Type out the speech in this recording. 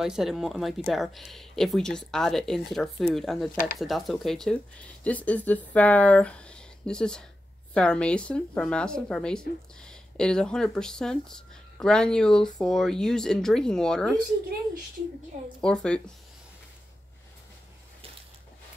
I said it might be better if we just add it into their food, and the vet said that's okay too. This is Farmason. It is 100% granule for use in drinking water Lucy, get out, you stupid cow. Or food.